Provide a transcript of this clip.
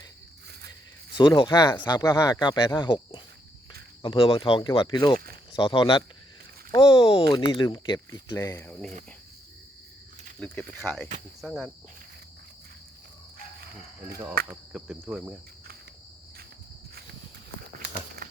0653959856อำเภอวังทองจังหวัดพิษณุโลกสทนัท โอ้ นี่ลืมเก็บอีกแล้วนี่ ลืมเก็บไปขายซะงั้น อันนี้ก็ออกครับเกือบเต็มถ้วยเหมือนกัน